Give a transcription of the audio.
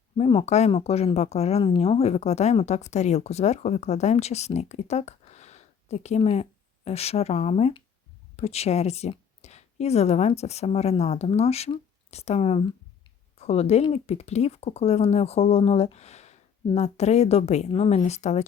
Ми макаємо кожен баклажан в нього і викладаємо так в тарілку. Зверху викладаємо часник. І так такими шарами по черзі. І заливаємо це все маринадом нашим. Ставимо в холодильник під плівку, коли вони охолонули, на 3 доби. Ну, ми не стали.